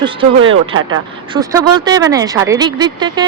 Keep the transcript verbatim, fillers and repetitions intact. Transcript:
সুস্থ হয়ে ওঠাটা। সুস্থ বলতে মানে শারীরিক দিক থেকে।